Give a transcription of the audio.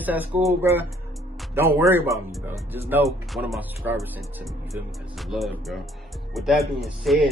At school, bro. Don't worry about me, bro. Just know one of my subscribers sent it to me, you feel me? Because it's love, bro. With that being said,